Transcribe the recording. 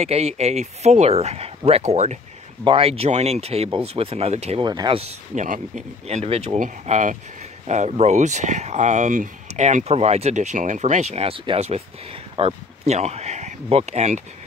Make a fuller record by joining tables with another table that has, you know, individual rows and provides additional information, as with our, you know, book and